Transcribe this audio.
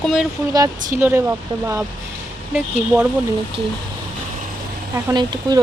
রকমের ফুল গাছ ছিল রে বাপরে বাপ। এটা কি বরবটি নাকি? এখন এইটুকুই।